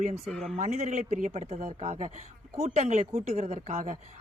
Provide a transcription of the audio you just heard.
ஊழியம் செய்கிறோம். மனிதர்களை பிரியப்படுத்துவதற்காக, கூட்டங்களை கூட்டுகிறதற்காக.